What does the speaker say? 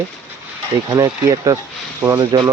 এখানে কি একটা তোমাদের জন্য।